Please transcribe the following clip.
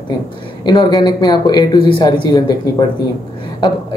हैं। इनऑर्गेनिक में आपको A to Z सारी चीज़ें देखनी पड़ती हैं। अब।